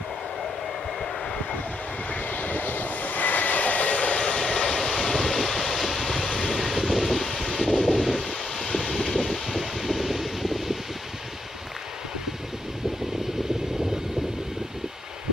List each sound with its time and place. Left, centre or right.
2.0 s vehicle: left
4.2 s vehicle: left
4.7 s vehicle: centre